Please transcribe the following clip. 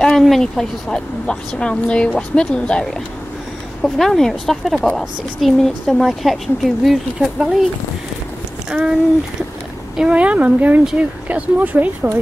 And many places like that around the West Midlands area. But for now I'm here at Stafford. I've got about 16 minutes till my connection to Rugeley Cote Valley, and here I am. I'm going to get some more trains for